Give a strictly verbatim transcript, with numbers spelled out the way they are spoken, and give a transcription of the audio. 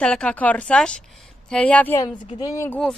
T L K Korsarz. Ja wiem, z Gdyni Głównej.